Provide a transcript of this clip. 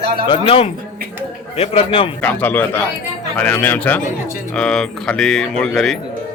प्रज्ञम, हे प्रज्ञम, काम चालू आहे आता आणि आम्ही आमच्या खाली मूळ घरी.